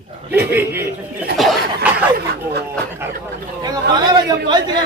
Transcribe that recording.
எங்க மகாராஜா.